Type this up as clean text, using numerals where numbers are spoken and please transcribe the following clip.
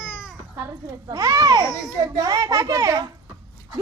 కర్ర. ఏయ్! కాకి.